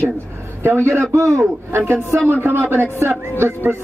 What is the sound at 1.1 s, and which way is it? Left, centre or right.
Speech, right.